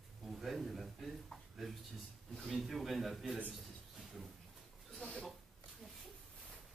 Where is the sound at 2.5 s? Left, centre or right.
Centre.